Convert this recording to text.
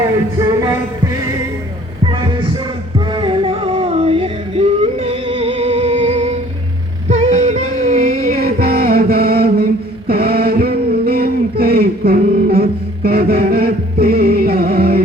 ചുമത്തി പരിശുദ്ധനായ നിന്നെ കൈവല്യദാതാവിൻ കാരുണ്യം കൈക്കൊണ്ടു കഥനത്തിലായി.